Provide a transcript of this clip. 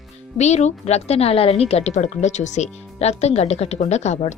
Beer రక్తనాళాలని గట్టిపడకుండా చూసి రక్తం గడ్డకట్టకుండా కాపాడుతుంది.